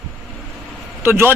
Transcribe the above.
তো।